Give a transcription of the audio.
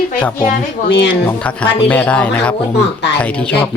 ครับผม แม่น ลองทักหาคุณแม่ได้นะครับผม ใครที่ชอบ